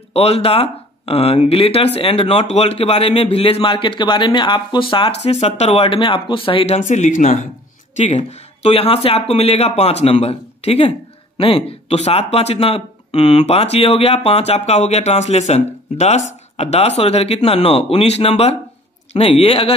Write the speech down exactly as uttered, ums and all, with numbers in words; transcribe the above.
All the Glitters and Not Gold के बारे में, विलेज मार्केट के बारे में आपको साठ से सत्तर वर्ड में आपको सही ढंग से लिखना है, ठीक है। तो यहां से आपको मिलेगा पांच नंबर, ठीक है। नहीं तो सात पांच इतना, पांच ये हो गया, पांच आपका हो गया ट्रांसलेशन, दस दस और इधर कितना नौ, उन्नीस नंबर। नहीं ये अगर।